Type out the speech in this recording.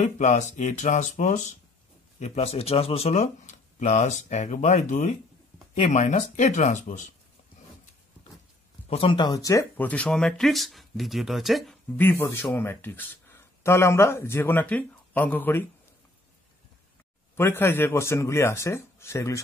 Plus A transpose, A plus A transpose হলো plus 1/2 A minus A transpose. প্রথমটা হচ্ছে প্রতিসম ম্যাট্রিক্স, দ্বিতীয়টা হচ্ছে বি প্রতিসম ম্যাট্রিক্স। তাহলে আমরা যে কোনো একটি অঙ্ক করি। পরীক্ষায় যে কোশ্চেনগুলি আসে সেগুলি।